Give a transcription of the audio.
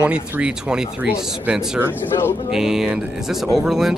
2323 Spencer, and is this Overland?